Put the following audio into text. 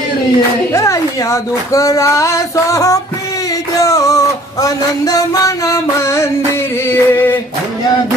અહીંયા દુખડા સોંપી દો આનંદ મન મંદિરે. અહીંયા.